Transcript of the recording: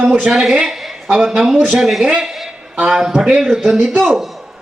ನಮ್ಮೂರು ಶಾಲೆಗೆ. ಅವತ್ತು ನಮ್ಮೂರು ಶಾಲೆಗೆ ಆ ಪಟೇಲರು ತಂದಿದ್ದು.